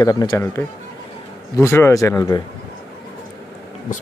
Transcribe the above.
अपने चैनल पे, दूसरे वाले चैनल पे। उस।